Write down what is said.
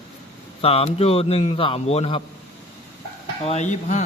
3.13 โวลต์ครับ ต่อไป25